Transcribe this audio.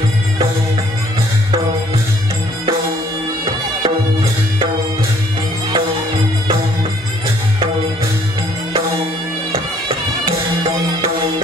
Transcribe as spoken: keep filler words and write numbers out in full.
(no speech)